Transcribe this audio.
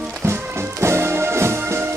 (no speech)